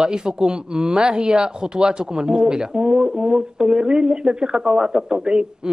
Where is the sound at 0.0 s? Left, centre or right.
Right.